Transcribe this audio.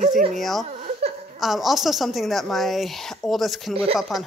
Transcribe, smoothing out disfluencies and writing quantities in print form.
Easy meal. Also something that my oldest can whip up on.